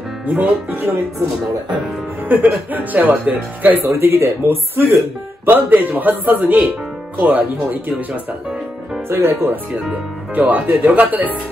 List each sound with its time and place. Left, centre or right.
0.3 s speech: right
2.2 s speech: right
3.8 s speech: right
5.4 s speech: right
9.1 s speech: right
10.3 s speech: right